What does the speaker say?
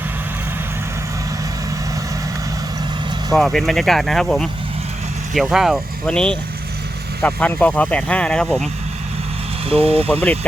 ก็เป็นบรรยากาศนะครับผม เกี่ยวข้าววันนี้ กับพันกข85นะครับผม ดูผลผลิต